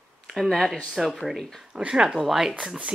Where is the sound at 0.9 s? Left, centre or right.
Centre.